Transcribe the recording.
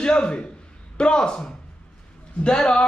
GAV. Próximo. There are.